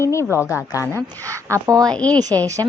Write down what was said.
Mini വ്ളോഗാക്കാന്ന്. അപ്പോൾ ഈ വിശേഷം.